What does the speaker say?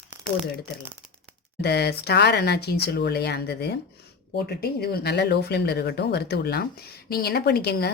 போதும், எடுத்துடலாம். இந்த ஸ்டார் அன்னாச்சின்னு சொல்லுவோம் இல்லையா, அந்த இது போட்டுட்டு இது நல்லா லோ ஃப்ளேமில் இருக்கட்டும், வறுத்து விடலாம். நீங்கள் என்ன பண்ணிக்கோங்க,